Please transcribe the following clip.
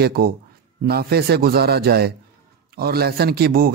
को नाफे से गुजारा जाए और लहसुन की बू।